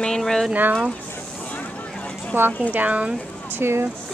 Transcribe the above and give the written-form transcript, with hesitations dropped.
Main road now, walking down to